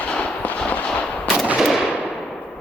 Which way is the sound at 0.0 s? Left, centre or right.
Left.